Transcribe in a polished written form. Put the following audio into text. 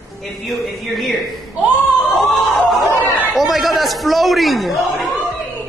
If you're here. Oh! Oh my God, that's floating!